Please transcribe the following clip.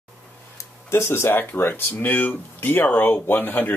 This is Acurite's new DRO 100